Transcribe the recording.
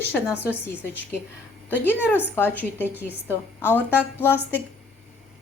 На сосісочки, тоді не розкачуйте тісто. А отак пластик.